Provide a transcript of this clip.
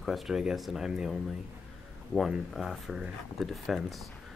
Sequestered, I guess, and I'm the only one for the defense.